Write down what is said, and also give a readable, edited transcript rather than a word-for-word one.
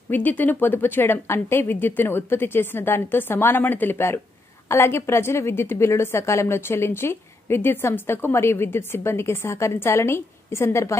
విద్యుత్తును పొదుపు చేయడం అంటే విద్యుత్తును ఉత్పత్తి చేసిన దానితో సమానమని తెలిపారు. అలాగే ప్రజలు విద్యుత్ బిల్లులు సకాలంలో చెల్లించి విద్యుత్ సంస్థకు మరియు విద్యుత్ సిబ్బందికి సహకరించాలని ఈ సందర్భంగా.